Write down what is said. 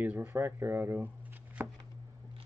Refractor auto.